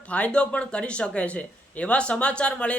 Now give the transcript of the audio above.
ફાયદો પણ કરી શકે છે એવા સમાચાર મળી.